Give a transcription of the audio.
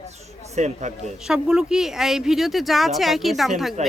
Same থাকবে। সবগুলো কি এই ভিডিওতে যা আছে একই দাম থাকবে?